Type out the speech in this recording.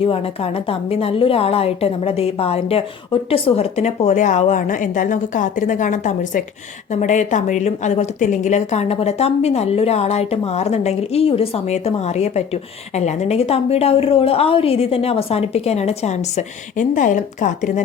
കാരണം തമ്പി നല്ലൊരാളായിട്ട് നമ്മുടെ ബാലന്റെ ഒറ്റ സുഹൃത്തിനെ പോലെ ആവുകയാണ്. എന്തായാലും നമുക്ക് കാത്തിരുന്ന് കാണാം. നമ്മുടെ തമിഴിലും അതുപോലത്തെ തെലുങ്കിലൊക്കെ കാണുന്ന പോലെ തമ്പി നല്ലൊരാളായിട്ട് മാറുന്നുണ്ടെങ്കിൽ ഈ ഒരു സമയത്ത് മാറിയേ പറ്റൂ. അല്ലാന്നുണ്ടെങ്കിൽ തമ്പിയുടെ ആ ഒരു റോള് ആ ഒരു രീതിയിൽ തന്നെ അവസാനിപ്പിക്കാനാണ് ചാൻസ്. എന്തായാലും കാത്തിരുന്ന്.